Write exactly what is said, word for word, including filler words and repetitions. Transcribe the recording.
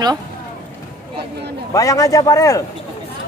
Loh. Bayang aja, Farel.